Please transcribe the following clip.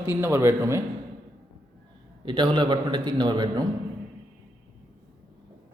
3 নম্বর বেডরুমে। এটা হলো অ্যাপার্টমেন্টের 3 নম্বর বেডরুম।